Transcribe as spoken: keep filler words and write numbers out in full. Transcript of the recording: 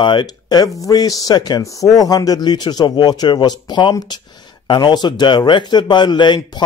Every second, four hundred liters of water was pumped and also directed by laying